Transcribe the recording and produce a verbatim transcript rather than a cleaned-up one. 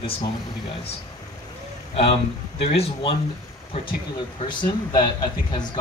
This moment with you guys. Um, there is one particular person that I think has